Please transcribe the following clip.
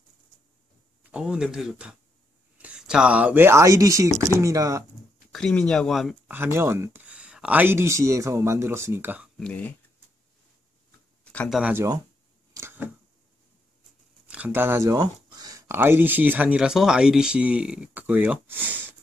어우, 냄새 좋다. 자, 왜 아이리시 크림이냐고 하면 아이리시에서 만들었으니까. 네. 간단하죠. 간단하죠. 아이리시 산이라서 아이리시 그거예요.